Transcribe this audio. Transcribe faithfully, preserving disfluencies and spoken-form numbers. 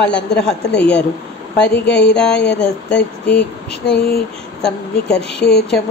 వాళ్ళందరూ హతులయ్యారు. పరిగైరాయనస్తీక్ష్ణై సంనికర్షే చ.